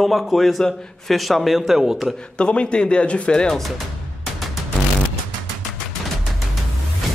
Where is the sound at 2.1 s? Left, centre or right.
Left.